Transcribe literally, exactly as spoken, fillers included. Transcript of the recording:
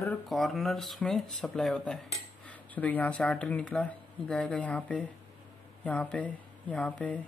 Corners में supply होता है। सो तो यहाँ से आर्टरी निकला, ये जाएगा यहाँ पे, यहाँ पे, यहाँ पे।